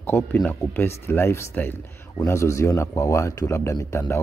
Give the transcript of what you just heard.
Copy na kupaste lifestyle unazoziona kwa watu labda mitandao.